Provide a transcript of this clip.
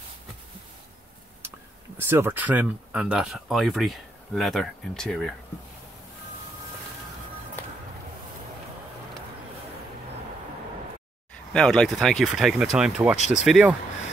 Silver trim and that ivory leather interior. Now I'd like to thank you for taking the time to watch this video.